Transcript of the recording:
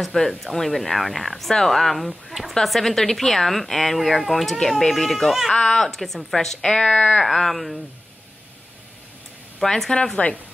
But it's only been an hour and a half. So it's about 7:30 p.m. and we are going to get baby to go out, get some fresh air. Brian's kind of like